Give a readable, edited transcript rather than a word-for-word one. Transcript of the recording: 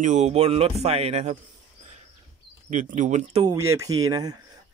อยู่บนรถไฟนะครับ อยู่บนตู้ VIP นะฮะ